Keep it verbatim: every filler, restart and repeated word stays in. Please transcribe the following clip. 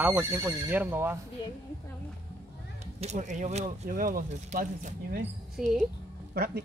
Agua en tiempo de invierno, va. Bien, entra. Sí, porque yo veo, yo veo los espacios aquí, ¿ve? Sí. Prácticamente.